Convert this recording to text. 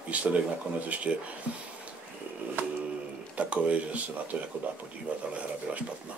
Výsledek nakonec ještě takový, že se na to jako dá podívat, ale hra byla špatná.